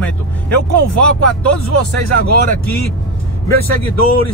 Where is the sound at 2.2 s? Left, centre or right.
Right.